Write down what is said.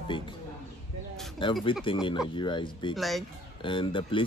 Big. Everything in Nigeria is big. Like, and the place.